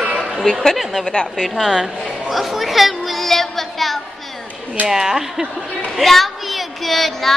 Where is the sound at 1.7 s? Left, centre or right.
Centre.